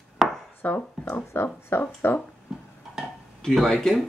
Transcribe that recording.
So. Do you like it?